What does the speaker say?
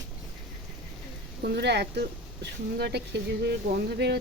বন্ধুরা, এত সুন্দর একটা খেজুর গুড়ের গন্ধ বেরোচ্ছে।